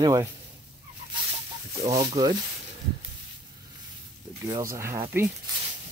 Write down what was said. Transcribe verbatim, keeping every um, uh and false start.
Anyway, it's all good. The girls are happy.